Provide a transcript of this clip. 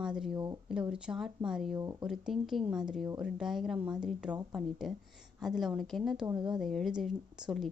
மாதிரியோ இல்லை ஒரு சார்ட் மாதிரியோ ஒரு திங்கிங் மாதிரியோ ஒரு டயக்ராம் மாதிரி ட்ரா பண்ணிவிட்டு அதில் உனக்கு என்ன தோணுதோ அதை எழுதுன்னு சொல்லிவிட்டு.